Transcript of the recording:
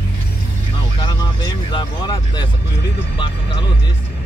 Não, o cara numa BMW, uma hora dessa, com os vidros baixos, um calor desse.